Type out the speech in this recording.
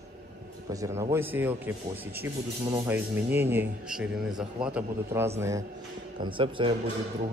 По зерновой сеялке, по сечи будут много изменений, ширины захвата будут разные, концепция будет другая.